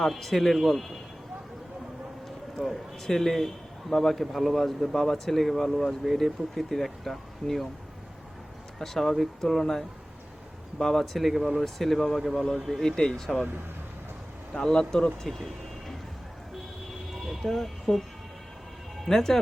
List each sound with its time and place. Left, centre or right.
0.0 s a man's voice: centre
2.6 s a man's voice: centre
8.8 s a man's voice: centre
12.8 s speech: centre
14.5 s speech: centre
17.2 s speech: centre
19.0 s speech: centre